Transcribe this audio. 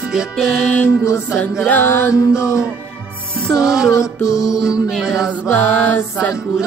Que tengo sangrando, solo tú me las vas a curar.